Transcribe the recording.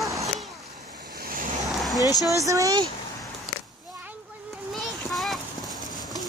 You gonna show us the way? Yeah, I'm going to make it.